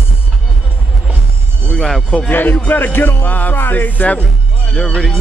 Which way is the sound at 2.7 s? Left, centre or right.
Left.